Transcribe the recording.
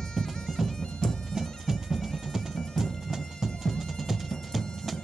(no speech)